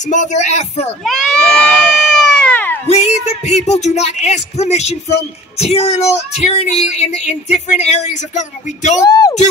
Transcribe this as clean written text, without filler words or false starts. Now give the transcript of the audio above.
Mother effer. Yeah! We, the people, do not ask permission from tyranny in different areas of government. We don't do